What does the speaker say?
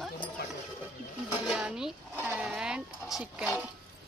Biryani and chicken.